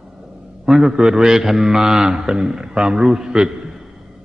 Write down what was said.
มันก็เกิดเวทนาเป็นความรู้สึก